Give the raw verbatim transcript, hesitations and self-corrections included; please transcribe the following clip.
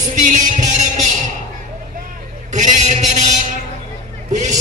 कुस्तीला प्रारंभ. खऱ्या अर्थानं.